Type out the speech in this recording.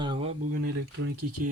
Merhaba, bugün Elektronik 2.